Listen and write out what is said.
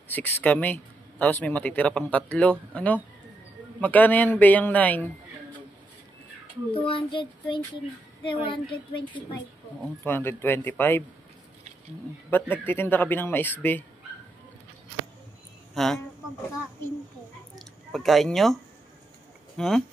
6 kami. Tapos may matitira pang tatlo. Ano? Magkano yan, be, yung 9? 220, 225 po. Oo, 225. Ba't nagtitinda ka ng mais, be? Ha? Pagkain po. Pagkain nyo? Hmm?